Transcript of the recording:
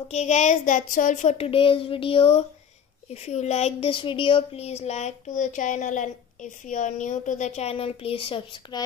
Okay guys, that's all for today's video. If you like this video, please like to the channel, and if you are new to the channel, please subscribe.